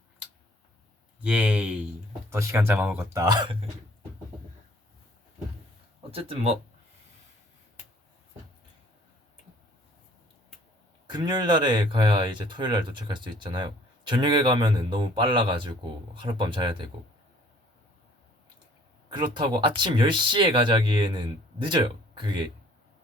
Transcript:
예이, 또 시간 잡아먹었다. 어쨌든 뭐 금요일 날에 가야 이제 토요일 날 도착할 수 있잖아요. 저녁에 가면은 너무 빨라가지고 하룻밤 자야 되고, 그렇다고 아침 10시에 가자기에는 늦어요. 그게.